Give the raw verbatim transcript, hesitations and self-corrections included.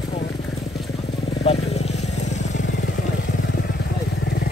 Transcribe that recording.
Four. But